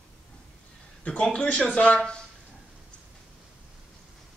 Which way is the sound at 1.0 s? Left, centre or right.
Left.